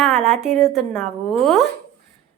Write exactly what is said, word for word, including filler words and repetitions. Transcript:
అలా తిరుగుతున్నావు?